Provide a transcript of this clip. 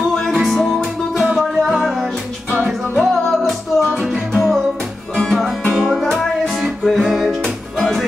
Eles estão indo trabalhar, a gente faz amor gostoso de novo. Vamos acordar esse prédio, fazer.